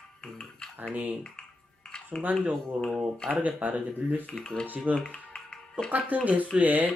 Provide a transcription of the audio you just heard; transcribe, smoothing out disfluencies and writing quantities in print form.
많이 순간적으로 빠르게 빠르게 늘릴 수 있고요. 지금 똑같은 개수의